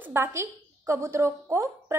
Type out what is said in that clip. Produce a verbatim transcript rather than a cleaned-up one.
बाकी कबूतरों को।